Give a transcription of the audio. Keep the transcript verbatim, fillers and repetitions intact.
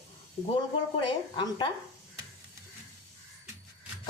গোল গোল করে আমটা।